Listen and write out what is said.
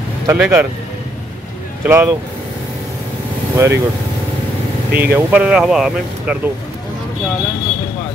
थल्ले कर चला दो, वेरी गुड, ठीक है। ऊपर हवा में कर दो।